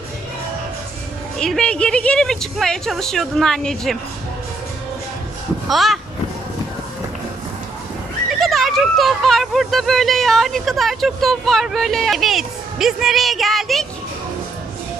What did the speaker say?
İlbey, geri geri mi çıkmaya çalışıyordun anneciğim? Ah! Ne kadar çok top var burada böyle ya. Ne kadar çok top var böyle ya. Evet. Biz nereye geldik?